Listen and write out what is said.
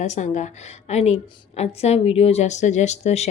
सांगा आणि आजचा व्हिडिओ जास्तीत जास्त.